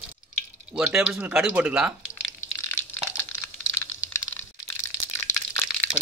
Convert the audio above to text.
ஒரு table spoon கடுகு போட்டுக்கலாம்.